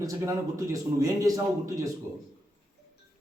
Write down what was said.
పిలిచిపోయినానో గుర్తు చేసుకో. నువ్వేం చేసినావో గుర్తు చేసుకో.